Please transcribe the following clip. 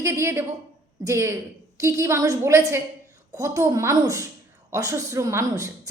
দিয়ে দেব যে কি কি মানুষ বলেছে, কত মানুষ, অসহস্র মানুষ।